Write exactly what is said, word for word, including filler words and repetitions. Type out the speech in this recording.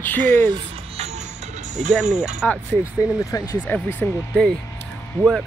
Cheers. You get me? Active, staying in the trenches every single day. Work.